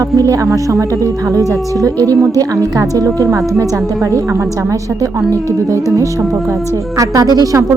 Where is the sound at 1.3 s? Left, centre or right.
Right.